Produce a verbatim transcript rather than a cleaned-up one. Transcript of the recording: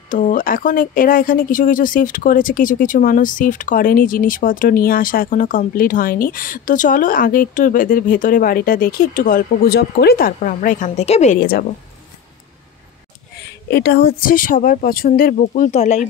তো এখন এরা এখানে কিছু কিছু শিফট করেছে, কিছু কিছু মানুষ শিফট করেনি, জিনিসপত্র নিয়ে আসা এখনও কমপ্লিট হয়নি। তো চলো আগে একটু এদের ভেতরে বাড়িটা দেখি, একটু গল্প গুজব করি, তারপর আমরা এখান থেকে বেরিয়ে যাব। এটা হচ্ছে সবার পছন্দের বকুলতলাই।